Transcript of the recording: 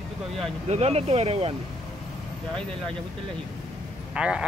¿De dónde tú eres, Wandy? De ahí, de la Yagüita Elegido.